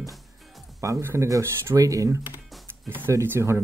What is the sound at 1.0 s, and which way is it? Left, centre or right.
Speech, right.